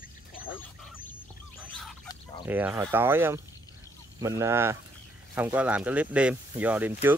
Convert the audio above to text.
Thì hồi tối mình không có làm cái clip đêm do đêm trước.